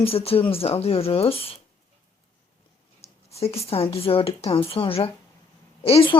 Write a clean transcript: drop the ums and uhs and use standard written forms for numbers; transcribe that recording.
Tığımızı alıyoruz. 8 tane düz ördükten sonra en son